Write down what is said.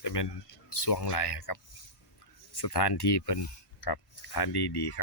จะแม่นสวงหลายครับ สถานที่เพิ่นครับ สถานที่ดีครับ